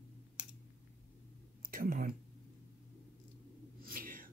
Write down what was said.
Come on.